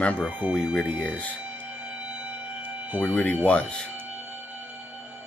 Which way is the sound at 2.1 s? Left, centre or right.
Right.